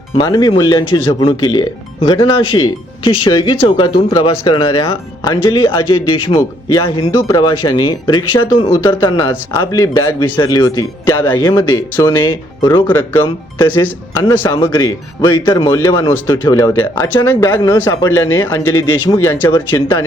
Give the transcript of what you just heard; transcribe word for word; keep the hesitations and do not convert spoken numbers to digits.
मानवी मूल्यांची जपणूक केली आहे. घटना अशी की शेळगी चौकातून प्रवास करणाऱ्या अंजली अजय देशमुख या हिंदू प्रवाशांनी रिक्षातून उतरतानाच आपली बॅग विसरली होती. त्या बॅगेमध्ये सोने, रोख रक्कम तसेच अन्न सामग्री व इतर मौल्यवान वस्तू ठेवल्या होत्या. अचानक बॅग न सापडल्याने अंजली देशमुख यांच्यावर चिंता.